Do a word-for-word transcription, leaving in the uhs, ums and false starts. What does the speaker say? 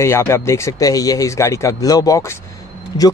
यहाँ पे आप देख सकते हैं ये है इस गाड़ी का ग्लो बॉक्स जो।